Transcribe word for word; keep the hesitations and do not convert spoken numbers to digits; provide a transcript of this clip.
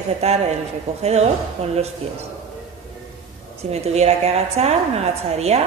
Sujetar el recogedor con los pies. Si me tuviera que agachar, me agacharía.